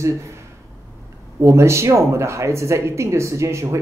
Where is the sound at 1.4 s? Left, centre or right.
Right.